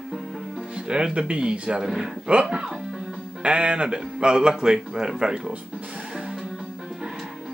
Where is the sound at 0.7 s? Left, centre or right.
Centre.